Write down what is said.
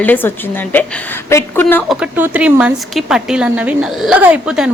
Holidays వచ్చిందంటే పెట్టుకున్న ఒక 2-3 మంత్స్కి పట్టీలు అన్నవి నల్లగా అయిపోతాయి.